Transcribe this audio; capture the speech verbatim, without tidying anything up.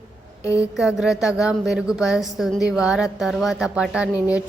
ఏకాగ్రతగా మెరుగుపరుస్తుంది. వారం తర్వాత పాఠాన్ని నేర్చు.